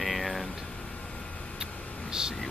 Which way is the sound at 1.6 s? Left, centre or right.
Centre.